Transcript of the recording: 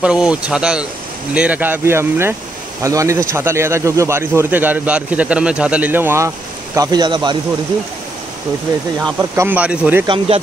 पर वो छाता ले रखा है अभी हमने हल्द्वानी से छाता लिया था क्योंकि बारिश हो रही थी, बारिश के चक्कर में छाता ले लिया। वहाँ काफ़ी ज़्यादा बारिश हो रही थी तो इस वजह से यहाँ पर कम बारिश हो रही है। कम क्या।